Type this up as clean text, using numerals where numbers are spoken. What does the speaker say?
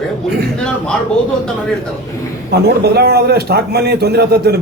ಮುಂದಿನ ದಿನ ಮಾಡಬಹುದು ಅಂತ ನಾನು ಹೇಳ್ತಾ ಇರೋದು. ಆ ನೋಟ್ ಬದಲಾವಣೆ ಆದ್ರೆ ಸ್ಟಾಕ್ ಮನಿ ತೊಂದರೆ ಆಗ್ತೈತೆ.